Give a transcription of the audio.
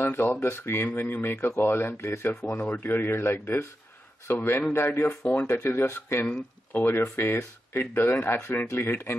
Turns off the screen when you make a call and place your phone over to your ear like this. So when that your phone touches your skin over your face, it doesn't accidentally hit any.